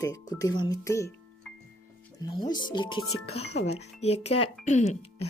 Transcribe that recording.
Куди вам іти? Ну ось, яке цікаве, яке.